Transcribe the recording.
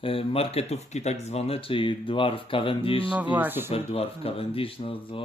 Marketówki tak zwane, czyli Dwarf Cavendish No i Super Dwarf Cavendish, no to.